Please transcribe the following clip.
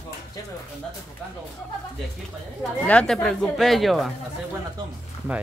Chepe, andate enfocando de aquí para allá. No te preocupes, yo. Hacer buena toma. Bye.